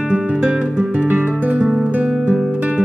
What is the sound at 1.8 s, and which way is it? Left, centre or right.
Guitar, right.